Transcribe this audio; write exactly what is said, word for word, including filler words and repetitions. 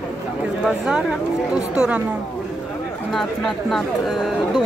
Из базара в ту сторону, над, над, над э, дом.